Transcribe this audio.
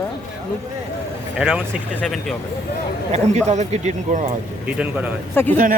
Around 60-70 হবে। এখন কি তাদেরকে ডিটেন করা হয়? রিটার্ন করা হয়। কোথায়?